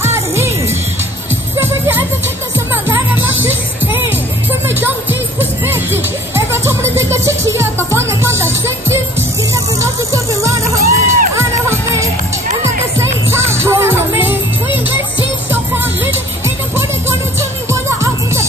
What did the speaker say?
Out of here. From a young age perspective, every time I take a chichi out the fun upon the second, you never know you could be learning her man, honor her man, and at the same time, honor her man. When you let shit so far minute, ain't nobody gonna tell me what I was.